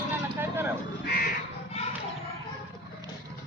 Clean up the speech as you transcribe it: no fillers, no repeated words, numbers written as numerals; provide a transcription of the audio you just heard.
काय करावं?